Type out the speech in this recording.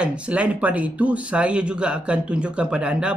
Selain daripada itu, saya juga akan tunjukkan pada anda.